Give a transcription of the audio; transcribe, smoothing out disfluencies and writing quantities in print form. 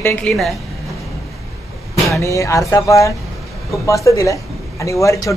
And clean आहे आणि आरसा पण खूप मस्त दिलाय आणि वर छोटी.